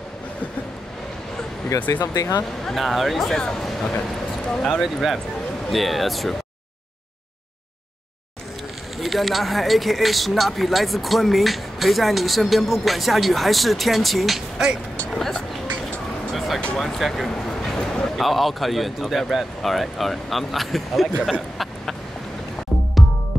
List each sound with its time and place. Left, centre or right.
1.9 s speech: left
2.6 s speech: centre
8.9 s speech: centre
16.3 s music: centre
16.7 s speech: centre